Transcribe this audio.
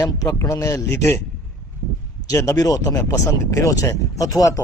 પ્રેમ પ્રકરણને લીધે જે નબીરો તમે પસંદ કર્યો છે અથવા તો.